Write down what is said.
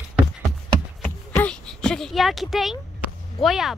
Ai, cheguei. E aqui tem goiaba.